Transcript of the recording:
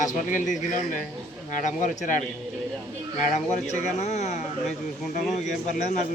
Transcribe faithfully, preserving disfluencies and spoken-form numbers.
హాస్పిటల్కి వెళ్ళి తీసుకెళ్ళామండి. మేడం గారు వచ్చారు ఆడికి. మేడం గారు వచ్చాకనా మేము చూసుకుంటాము, ఏం పర్లేదు నాకు.